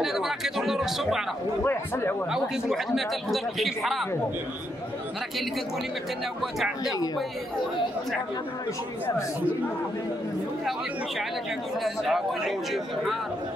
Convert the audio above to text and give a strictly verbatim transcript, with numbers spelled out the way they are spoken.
راه كيدور دور السوق. الله يحسن العوان. هو كيقول واحد المثل الخضر ماشي الحرام. راه كاين اللي كتقول لي مثلا هو تاع هو لا وليك ماشي على جهة.